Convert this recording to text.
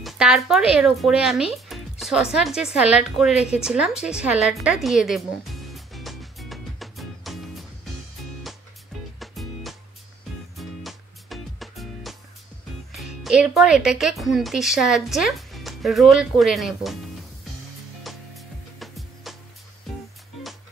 তারপর এর ওপরে আমি শসার যে স্যালাড করে রেখেছিলাম সেই স্যালাডটা দিয়ে দেব। এরপর এটাকে খুন্তির সাহায্যে রোল করে নেব।